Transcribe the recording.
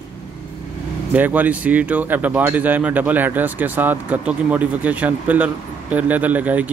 Back वाली seat Abbottabad design में double headrest के साथ, गत्तों की मॉडिफिकेशन, पिलर पर लेदर लगाई।